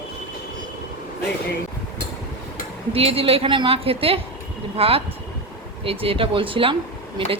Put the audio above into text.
দিয়ে দিল এখানে মা খেতে ভাত, এই যে এটা বলছিলাম মেটে।